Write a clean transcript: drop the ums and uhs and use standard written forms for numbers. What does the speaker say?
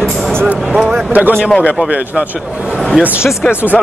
Tego nie mogę powiedzieć. Znaczy, wszystko jest uzależnione.